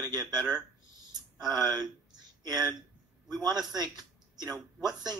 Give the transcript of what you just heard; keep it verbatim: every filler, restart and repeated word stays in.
Get better. Uh, and we want to think, you know, what things.